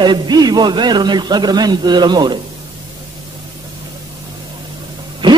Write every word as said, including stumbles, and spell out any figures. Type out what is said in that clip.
È vivo e vero nel sacramento dell'amore.